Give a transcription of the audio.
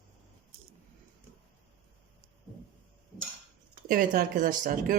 Evet arkadaşlar.